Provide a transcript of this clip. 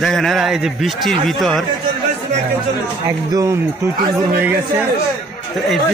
দেখেন এরা এই যে বৃষ্টির ভিতর একদম টুইটুম্বুর হয়ে গেছে। তো এই।